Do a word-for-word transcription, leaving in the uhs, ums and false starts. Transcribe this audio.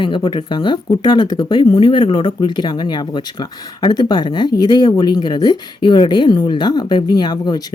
எங்கே போட்டிருக்காங்க? குற்றாலத்துக்கு போய் முனிவர்களோட குளிக்கிறாங்கன்னு ஞாபகம் வச்சுக்கலாம். அடுத்து பாருங்க, இதய ஒளிங்கிறது இவருடைய நூல் தான். அப்போ எப்படி ஞாபகம் வச்சுக்கலாம்?